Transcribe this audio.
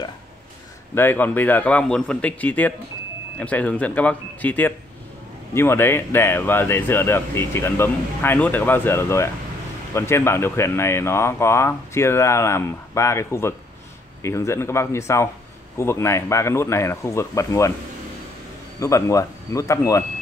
Đây, còn bây giờ các bác muốn phân tích chi tiết, em sẽ hướng dẫn các bác chi tiết. Nhưng mà đấy, để rửa được thì chỉ cần bấm hai nút để các bác rửa được rồi ạ. Còn trên bảng điều khiển này nó có chia ra làm ba cái khu vực, thì hướng dẫn các bác như sau. Khu vực này, ba cái nút này là khu vực bật nguồn, nút bật nguồn, nút tắt nguồn.